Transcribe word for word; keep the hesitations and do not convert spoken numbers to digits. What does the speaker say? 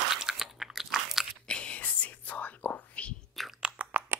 Esse foi o vídeo.